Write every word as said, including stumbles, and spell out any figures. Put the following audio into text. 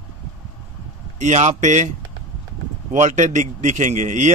यहाँ पे वोल्टेज दिखेंगे। ये।